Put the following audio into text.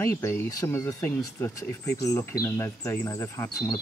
Maybe some of the things that if people are looking and they've had someone.